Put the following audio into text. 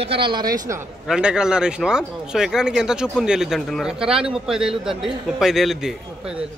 ఎకరాల వేసిన. 2 ఎకరాలన్నర వేసినావా? సో ఎకరానికి ఎంత చొప్పున తేలిద్ది అంటున్నారు? ఎకరానికి 30 తేలుద్దండి. 30 తేలిద్ది. 30 తేలిద్ది.